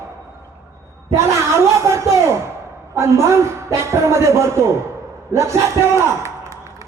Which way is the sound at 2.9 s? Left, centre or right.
Right.